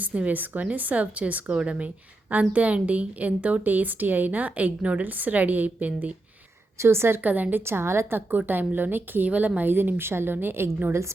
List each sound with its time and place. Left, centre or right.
0.0 s a woman's voice: right
6.7 s a woman's voice: right
7.2 s a woman's voice: right
7.6 s a woman's voice: right
8.3 s a woman's voice: right